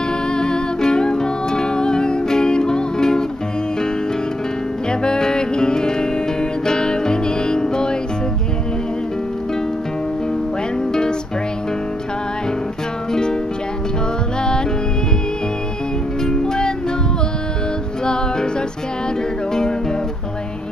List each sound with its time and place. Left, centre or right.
0.3 s music: left
5.0 s music: left
10.9 s music: left
13.1 s music: left
16.3 s music: left
18.0 s music: left